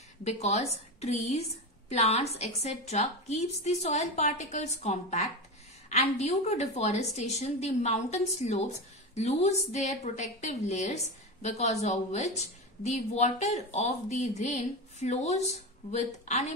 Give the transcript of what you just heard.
Because trees, plants, etc. keeps the soil particles compact, and due to deforestation the mountain slopes lose their protective layers, because of which the water of the rain flows with